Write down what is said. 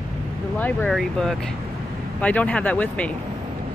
The library book, but I don't have that with me.